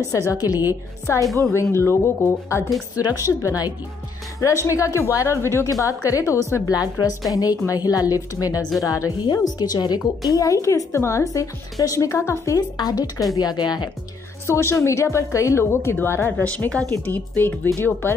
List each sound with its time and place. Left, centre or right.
0.1 s a woman's voice: left
1.1 s a woman's voice: left
3.4 s a woman's voice: left
4.4 s a woman's voice: left
5.7 s speech: left
6.7 s a woman's voice: left
9.2 s a woman's voice: left
10.3 s speech: left
12.5 s a woman's voice: left
13.4 s speech: left
14.4 s a woman's voice: left
16.4 s a woman's voice: centre